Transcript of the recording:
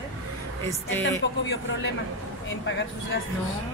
Él tampoco vio problema en pagar sus gastos. No.